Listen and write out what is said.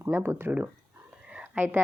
పుత్రుడు. అయితే.